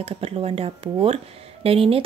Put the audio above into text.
Keperluan dapur. Dan ini